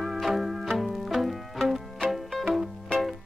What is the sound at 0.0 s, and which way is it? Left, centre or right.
Music, centre.